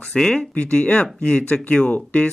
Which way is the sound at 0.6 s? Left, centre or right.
Left.